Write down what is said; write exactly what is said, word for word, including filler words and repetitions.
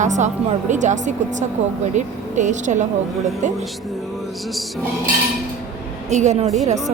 Gas off ಮಾಡಿಬಿಡಿ, ಜಾಸ್ತಿ ಕುದ್ಸೋಕೆ ಹೋಗಬೇಡಿ, ಟೇಸ್ಟ್ ಎಲ್ಲ ಹೋಗ್ಬಿಡುತ್ತೆ. ಈಗ ನೋಡಿ, ರಸ.